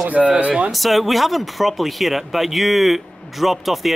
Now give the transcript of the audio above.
So we haven't properly hit it, but you dropped off the